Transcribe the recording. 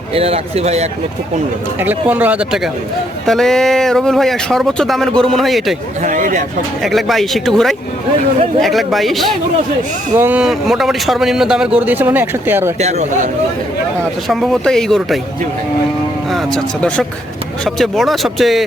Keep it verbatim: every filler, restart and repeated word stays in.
এটা রাখছি ভাই এক লক্ষ পনেরো। এক লাখ পনেরো হাজার টাকা। তাহলে রবিউল ভাই, সর্বোচ্চ দামের গরু মনে হয় এটাই। হ্যাঁ, এটা সব। এক লাখ বাইশ, একটু ঘুরাই। এক লাখ বাইশ এবং মোটামুটি সর্বনিম্ন দামের গরু দিয়েছে মানে একশো তেরো। তেরো হাজার। আচ্ছা, সম্ভবত এই গরুটাই। জি ভাই। আচ্ছা আচ্ছা, দর্শক, সবচেয়ে বড়, সবচেয়ে।